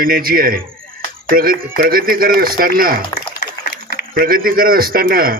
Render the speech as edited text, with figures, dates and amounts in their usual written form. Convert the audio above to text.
मिळण्याची आहे. प्रगती करत असताना.